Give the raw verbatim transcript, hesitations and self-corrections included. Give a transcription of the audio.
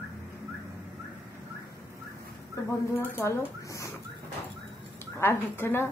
তো বন্ধুরা চলো, আর হচ্ছে না।